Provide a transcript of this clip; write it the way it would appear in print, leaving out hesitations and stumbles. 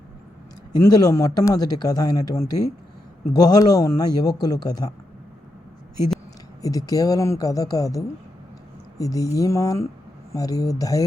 ఇందులో మొట్టమొదటి కథ అయినటువంటి గుహలో ఉన్న యువకులు కథ. ఇది కేవలం కథ కాదు, ఇది ఈమాన్ మరియు ధైర్యం.